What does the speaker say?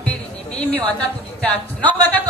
Pili ni mimi, watatu ni Tatu. Naomba Tatu.